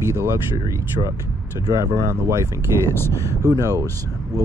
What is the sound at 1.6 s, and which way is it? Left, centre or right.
Speech, right.